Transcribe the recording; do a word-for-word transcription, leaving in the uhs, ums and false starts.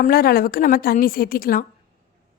Tumbler அளவுக்கு நம்ம தண்ணி சேர்த்திக்கலாம்.